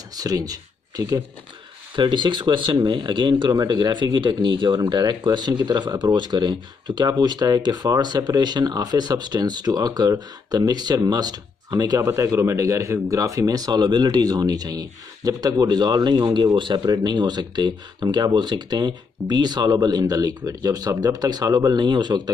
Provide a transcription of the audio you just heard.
Syringe. ठीक है, 36 question में अगेन क्रोमेटोग्राफी की टेक्निक है और हम डायरेक्ट क्वेश्चन की तरफ अप्रोच करें तो क्या पूछता है कि for separation of a substance to occur the mixture must, हमें क्या पता है क्रोमेटोग्राफी में सॉल्युबिलिटीज़ होनी चाहिए, जब तक वो डिज़ोल्व नहीं होंगे वो सेपरेट नहीं हो सकते। तो हम क्या बोल सकते हैं, be soluble in the liquid, जब तक सॉल्युबल नहीं है उस वक्त तक।